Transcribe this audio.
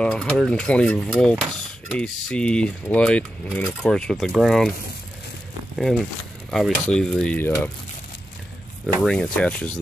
120 volts AC light, and of course with the ground, and obviously the ring attaches.